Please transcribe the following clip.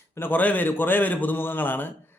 പിന്നെ കുറേ പേര് പുതുമുഖങ്ങളാണ്.